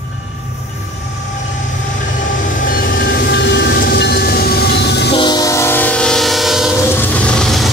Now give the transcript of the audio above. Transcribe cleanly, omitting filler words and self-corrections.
(no speech)